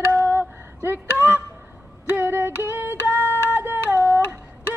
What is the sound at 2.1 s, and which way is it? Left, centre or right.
Female singing, right.